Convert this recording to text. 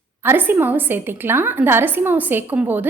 அரிசி மாவு சேர்த்திக்கலாம். அந்த அரிசி மாவு சேர்க்கும்போது